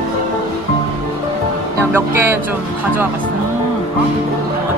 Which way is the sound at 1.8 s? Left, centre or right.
Centre.